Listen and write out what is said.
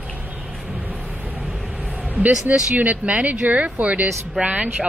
Business unit manager for this branch.